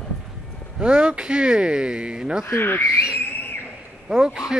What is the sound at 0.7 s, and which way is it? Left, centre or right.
Speech, right.